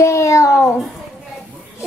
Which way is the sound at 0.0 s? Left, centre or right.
Left.